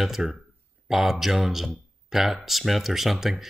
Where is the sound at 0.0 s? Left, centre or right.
Centre.